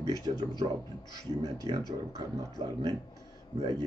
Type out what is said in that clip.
5 dərəcə bucaq altı düşdüyü məntiqən coğrafi koordinatlarını müəyyən.